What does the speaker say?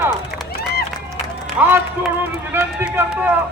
हात जोडून विनंती करतो.